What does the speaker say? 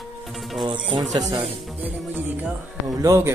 और कौन सा साल है। पहले मुझे दिखाओ। वो लोग है।